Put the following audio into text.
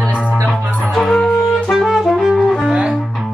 Necesitamos más. ¿Eh?